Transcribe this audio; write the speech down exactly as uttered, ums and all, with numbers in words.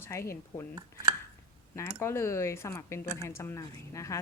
ใช้เห็นผล นะก็เลยสมัครเป็นตัวแทนจำหน่ายนะคะ